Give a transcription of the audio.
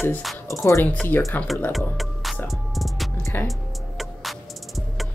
According to your comfort level. So, okay.